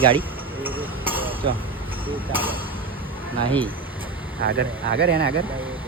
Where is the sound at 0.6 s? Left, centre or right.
Centre.